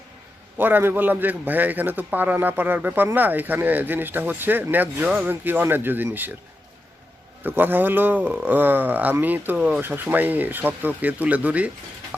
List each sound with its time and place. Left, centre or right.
0.5 s a man's voice: right
7.4 s a man's voice: right